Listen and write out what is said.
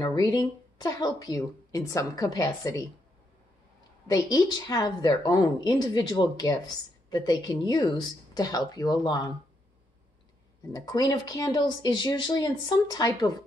A reading to help you in some capacity. They each have their own individual gifts that they can use to help you along. And the Queen of Candles is usually in some type of